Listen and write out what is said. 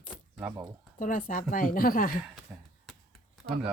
รับเอา โทรศัพท์ไว้เนาะค่ะ มันก็